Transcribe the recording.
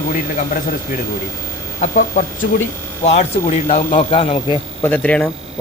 കൂടിയിട്ടുണ്ട്, compressor speed കൂടി. അപ്പോൾ കുറച്ചുകൂടി വാട്ട്സ് കൂടിയിട്ടുണ്ടാകും. നോക്കാം നമുക്ക്. ഇപ്പോൾ ഇത് എത്രയാണ്?